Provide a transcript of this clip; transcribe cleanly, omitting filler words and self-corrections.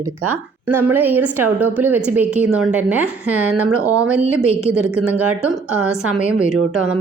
എടുക്കുക. നമ്മൾ ഈ ഒരു സ്റ്റൗ ടോപ്പിൽ വെച്ച് ബേക്ക് ചെയ്യുന്നതുകൊണ്ട് തന്നെ നമ്മൾ ഓവനിൽ ബേക്ക് ചെയ്തെടുക്കുന്നതിനെക്കാട്ടും സമയം വരും കേട്ടോ.